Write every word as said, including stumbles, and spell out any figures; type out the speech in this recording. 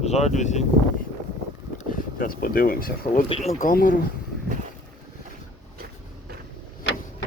Жалюзі. Зараз подивимося холодильну камеру.